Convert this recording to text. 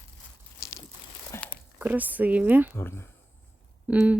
Красиві. Гарно.